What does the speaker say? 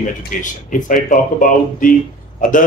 Education. If I talk about the other